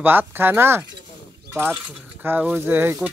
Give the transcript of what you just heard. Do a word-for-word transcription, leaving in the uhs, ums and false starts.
ভাত খায় না, ভাত খায় ওই যে।